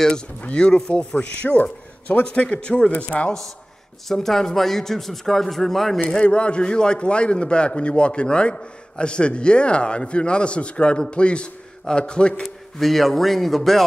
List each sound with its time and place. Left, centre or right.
0.4 s a man's voice: left
4.1 s a man's voice: centre
6.2 s a man's voice: left
12.4 s a man's voice: centre